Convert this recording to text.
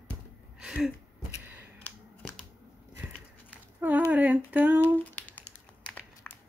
Ora então.